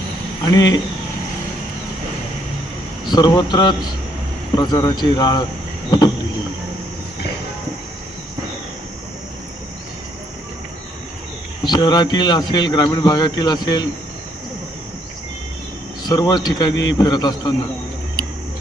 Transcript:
आणि सर्वत्रच प्रचाराची राळ उठून दिलेली. शहरातील असेल, ग्रामीण भागातील असेल, सर्वच ठिकाणी फिरत असताना.